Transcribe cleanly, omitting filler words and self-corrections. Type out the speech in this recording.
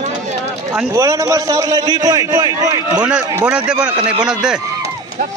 Vada number 7 lie 2 point. Bonus they, bonus नहीं, bonus दे।